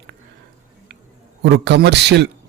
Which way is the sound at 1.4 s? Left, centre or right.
Right.